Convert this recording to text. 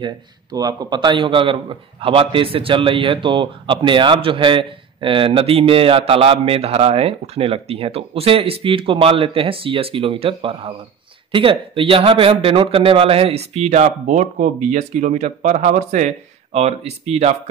है। तो आपको पता ही होगा, अगर हवा तेज से चल रही है तो अपने आप जो है नदी में या तालाब में धाराएं उठने लगती हैं, तो उसे स्पीड को मान लेते हैं CS kilometre per hour. ठीक है, तो यहाँ पे हम डिनोट करने वाले हैं speed of boat को BS kilometre per hour से और स्पीड ऑफ।